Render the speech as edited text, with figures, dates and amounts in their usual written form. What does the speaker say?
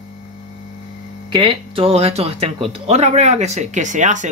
Que todos estos estén cortos. Otra prueba que se hace.